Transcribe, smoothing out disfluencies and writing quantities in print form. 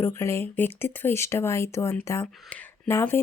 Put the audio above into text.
ಗುರುಗಳೇ, ವ್ಯಕ್ತಿತ್ವ ಇಷ್ಟವಾಯಿತು ಅಂತ ನಾವೇ.